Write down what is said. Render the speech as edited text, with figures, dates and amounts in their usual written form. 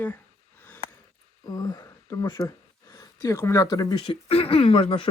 Тому що ті акумулятори більші можна щось.